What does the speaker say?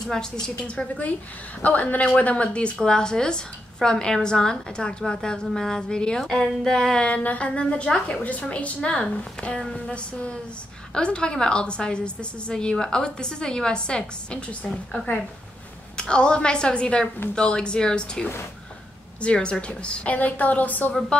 Match these two things perfectly. Oh, and then I wore them with these glasses from Amazon. I talked about that in my last video. And then the jacket, which is from H&M. And this is, I wasn't talking about all the sizes. This is a US, oh, this is a US 6. Interesting. Okay. All of my stuff is either the like zeros, 2, zeros or twos. I like the little silver